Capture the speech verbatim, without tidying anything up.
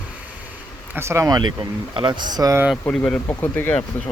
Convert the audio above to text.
আসসালামু আলাইকুম, আল-আকসা পরিবারের পক্ষ থেকে আপনাদের।